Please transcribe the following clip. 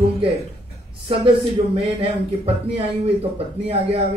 के सदस्य जो मेन है उनकी पत्नी आई हुई, तो पत्नी आगे आवे।